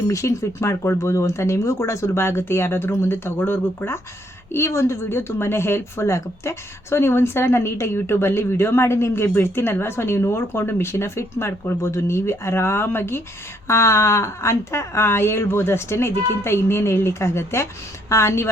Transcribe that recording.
Machine fit ಮಾಡ್ಕೊಳ್ಬೋದು ಅಂತ. ನಿಮಗೂ ಕೂಡ ಸುಲಭ ಆಗುತ್ತೆ, ಯಾರಾದರೂ ಮುಂದೆ ತಗೊಳ್ಳೋರ್ಗೂ ಕೂಡ ಈ ಒಂದು ವಿಡಿಯೋ ತುಂಬಾ ಹೆಲ್ಪ್ಫುಲ್ ಆಗುತ್ತೆ. ಸೊ ನೀವು ಒಂದು ಸಲ ನಾನು ನೀಟಾಗಿ ಯೂಟ್ಯೂಬಲ್ಲಿ ವಿಡಿಯೋ ಮಾಡಿ ನಿಮಗೆ ಬಿಡ್ತೀನಲ್ವ, ಸೊ ನೀವು ನೋಡಿಕೊಂಡು ಮಿಷಿನ ಫಿಟ್ ಮಾಡ್ಕೊಳ್ಬೋದು ನೀವೇ ಆರಾಮಾಗಿ ಅಂತ ಹೇಳ್ಬೋದು ಅಷ್ಟೇ. ಇದಕ್ಕಿಂತ ಇನ್ನೇನು ಹೇಳಲಿಕ್ಕಾಗತ್ತೆ? ನೀವು.